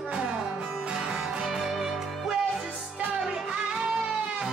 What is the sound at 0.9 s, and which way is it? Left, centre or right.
Music, centre.